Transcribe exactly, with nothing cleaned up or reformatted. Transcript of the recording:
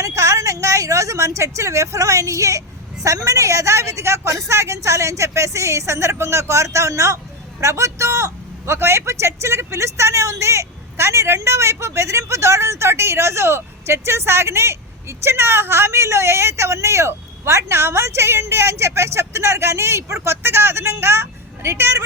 దాని కారణంగా ఈరోజు మన చర్చలు విఫలమైనవి. సమ్మెని యథావిధిగా కొనసాగించాలి అని చెప్పేసి ఈ సందర్భంగా కోరుతా ఉన్నాం. ప్రభుత్వం ఒకవైపు చర్చలకు పిలుస్తానే ఉంది, కానీ రెండో వైపు బెదిరింపు ధోరణులతోటి ఈరోజు చర్చలు సాగినాయి. ఇచ్చిన హామీలు ఏవైతే ఉన్నాయో వాటిని అమలు చేయండి అని చెప్పేసి చెప్తున్నారు. కానీ ఇప్పుడు కొత్తగా అదనంగా రిటైర్మెంట్.